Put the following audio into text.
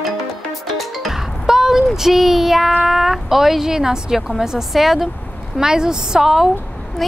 Bom dia! Hoje nosso dia começou cedo, mas o sol nem